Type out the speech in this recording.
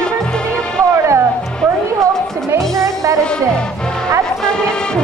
University of Florida, where he hopes to major in medicine. As for his